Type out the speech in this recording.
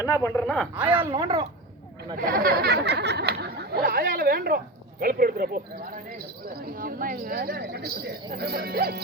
என்ன பண்றேன்னா ஆயால் நோண்டுறோம். இல்ல, ஆயால வேண்டுறோம். கழுப்பு எடுத்துற போ. அம்மா எங்க?